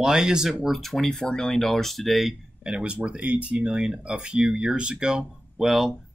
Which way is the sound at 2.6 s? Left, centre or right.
Right.